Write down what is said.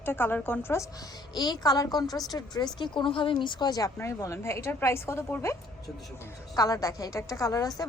একটা colour contrast, এই colour কন্ট্রাস্টের dress কি কোনোভাবে মিস করা যায় আপনারাই বলেন ভাই। এটার প্রাইস কত পড়বে? 1450। কালার দেখে, এটা একটা কালার আছে।